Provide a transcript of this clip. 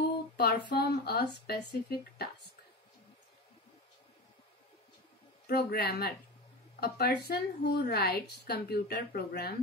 Perform a specific task. Programmer, a person who writes computer programs.